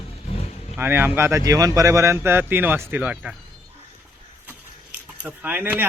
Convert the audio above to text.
आणि आमका आता जेवण परेपर्यंत 3 वाजतील वाटतं. तर फायनली.